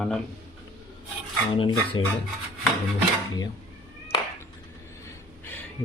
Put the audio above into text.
പാനലിന്റെ side ഇതൊന്ന് ചെയ്യാം.